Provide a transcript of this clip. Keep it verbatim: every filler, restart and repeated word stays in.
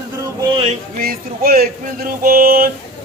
रुपये, वीस रुपये, एकवीस रुपये.